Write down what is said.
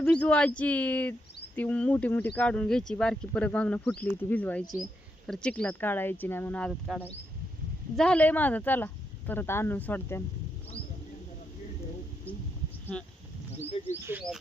भिजवायची ती मोठी मोठी काढून घ्यायची, बारकी परत मागणं फुटली ती भिजवायची, परत चिखलात काढायची नाही म्हणून आदत काढायची. झालंय माझं, चला परत आणून सोडते. लगेच तुम्हाला.